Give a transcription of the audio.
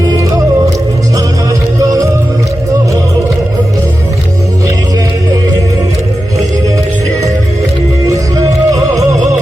이제 내게 기대시세요.